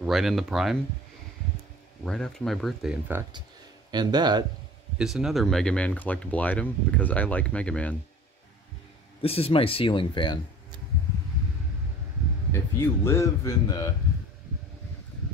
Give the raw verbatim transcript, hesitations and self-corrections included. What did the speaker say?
Right in the prime. Right after my birthday, in fact. And that is another Mega Man collectible item because I like Mega Man. This is my ceiling fan. If you live in the